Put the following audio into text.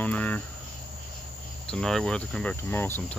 On there tonight. We'll have to come back tomorrow sometime.